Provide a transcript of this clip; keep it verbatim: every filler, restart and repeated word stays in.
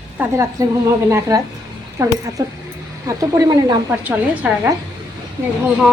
তাদের রাত্রে ঘুম হবে না এক রাত, কারণ এত এত পরিমাণে ডাম্পার চলে সারা রাত যে ঘুম হওয়া।